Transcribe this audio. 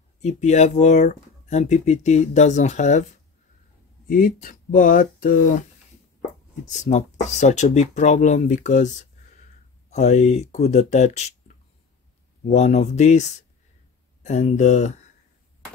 EPEVER MPPT doesn't have it, but it's not such a big problem because I could attach one of these and